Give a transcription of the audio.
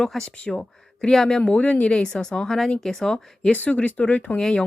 하십시오. 그리하면 모든 일에 있어서 하나님께서 예수 그리스도를 통해.